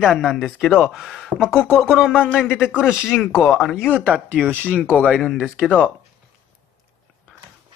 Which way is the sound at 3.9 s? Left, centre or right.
Right.